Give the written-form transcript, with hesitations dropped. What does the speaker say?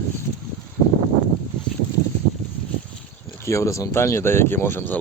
Ті горизонтальні деякі можемо залишити.